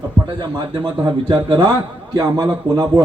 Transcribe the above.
पटाच्या माध्यमातून हा विचार करा की आम्हाला कोणापुढे.